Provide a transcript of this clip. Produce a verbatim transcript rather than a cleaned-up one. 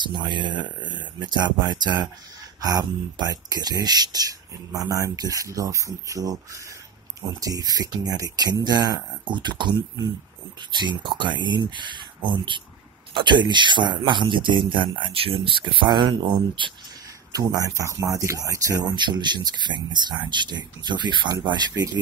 Neue äh, Mitarbeiter haben bei Gericht in Mannheim, Düsseldorf und so. Und die ficken ja die Kinder, gute Kunden und ziehen Kokain. Und natürlich machen die denen dann ein schönes Gefallen und tun einfach mal die Leute unschuldig ins Gefängnis reinstecken. So viel Fallbeispiel.